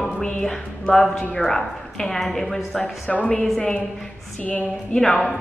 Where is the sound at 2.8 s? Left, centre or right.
Left.